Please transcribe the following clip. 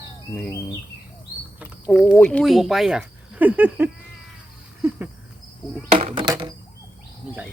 หนึ่งโอ้ยกี่ตัวไปอ่ะ โอ้ยตัวนี้ใหญ่